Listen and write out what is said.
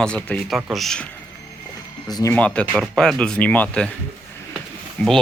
Мазати і також знімати торпеду, знімати блок.